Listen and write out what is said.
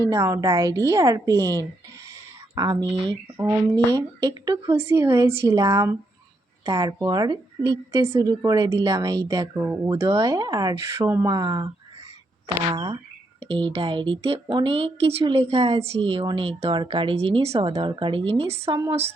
নাও diary আর pen. আমি অমনি একটু খুশি হয়েছিলাম। তারপর লিখতে শুরু করে দিলাম। এই দেখো উদয় আর সোমা। তা এই ডায়েরিতে অনেক কিছু লেখা আছে, অনেক দরকারি জিনিস, অদরকারি জিনিস সমস্ত।